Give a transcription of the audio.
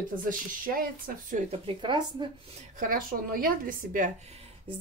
Это защищается, все это прекрасно, хорошо. Но я для себя